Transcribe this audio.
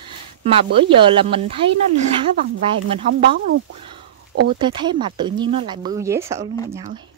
Mà bữa giờ là mình thấy nó lá vàng vàng mình không bón luôn. Ô thế mà tự nhiên nó lại bự dễ sợ luôn cả nhà ơi.